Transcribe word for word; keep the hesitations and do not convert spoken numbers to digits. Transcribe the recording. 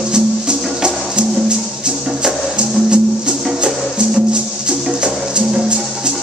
(no speech)